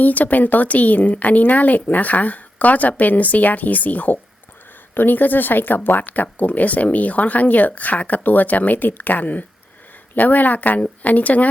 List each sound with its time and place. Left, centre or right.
0.0 s speech: left